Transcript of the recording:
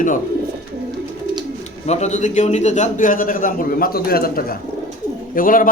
নটটা যদি কেউ নিতে চান 2000 টাকা দাম পড়বে, মাত্র 2000 টাকা। এগুলার।